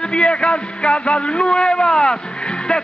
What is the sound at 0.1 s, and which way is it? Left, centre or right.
A man's voice, left.